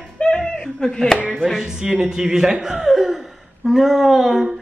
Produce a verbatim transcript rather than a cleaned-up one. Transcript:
Okay, your turn. When she see in the T V, like, no.